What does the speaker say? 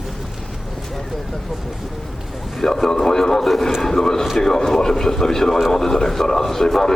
Kwiaty od wojewody lubelskiego złoży przedstawiciel wojewody dyrektor Andrzej Borys.